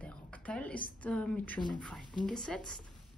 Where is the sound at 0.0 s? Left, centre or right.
Centre.